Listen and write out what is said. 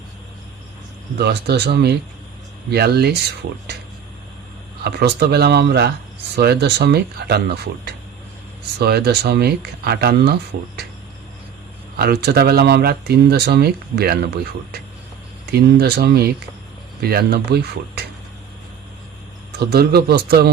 10.42 foot. আর প্রস্থ পেলাম আমরা 6.58 ফুট, 6.58 ফুট। আর উচ্চতা পেলাম আমরা 3.92 ফুট, 3.92 ফুট। তো দৈর্ঘ্য, প্রস্থ এবং